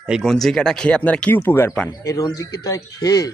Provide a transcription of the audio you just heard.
এই গঞ্জিকাটা খেয়ে আপনারা কি উপকার পান? এই রঞ্জিকাটা খেয়ে।